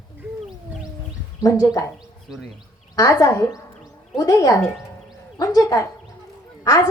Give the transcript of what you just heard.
म्हणजे काय? सूर्य. आज आहे, उद्याही आहे. म्हणजे काय? आज.